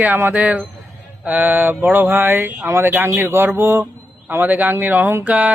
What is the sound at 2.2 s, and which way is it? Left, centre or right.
Speech, right.